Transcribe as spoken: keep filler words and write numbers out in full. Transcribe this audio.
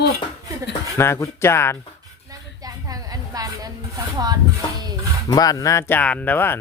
นากุจาน นากุจานทางอันบานอันสะพรนี่ บ้านนาจานแต่ว่า